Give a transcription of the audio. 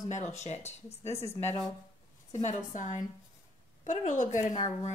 Metal shit. So this is metal. It's a metal sign, but it'll look good in our room.